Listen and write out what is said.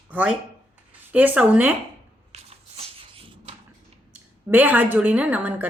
હોય તે સૌને બે હાથ જોડીને નમન કરે.